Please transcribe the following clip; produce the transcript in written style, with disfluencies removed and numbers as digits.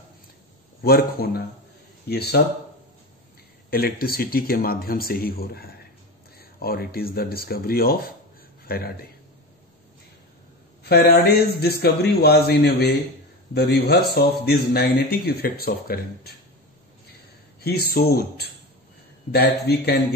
Work होना, ये सब इलेक्ट्रिसिटी के माध्यम से ही हो रहा है। और it is the discovery of Faraday. Faraday's discovery was in a way the reverse of these magnetic effects of current. He showed that we can